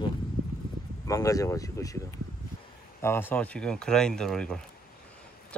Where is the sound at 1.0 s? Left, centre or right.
Centre.